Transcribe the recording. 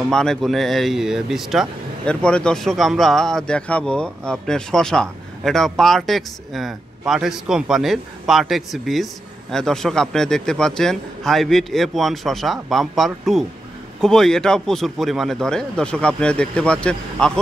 মানে গুণে এই বীজটা। এরপরে দর্শক আমরা দেখাবো আপনার শশা, এটা পার্টেক্স কোম্পানির পার্টেক্স বীজ। দর্শক আপনি দেখতে পাচ্ছেন হাইব্রিড F1 শশা বাম্পার 2, খুবই এটাও প্রচুর পরিমাণে ধরে। দর্শক আপনি দেখতে পাচ্ছেন।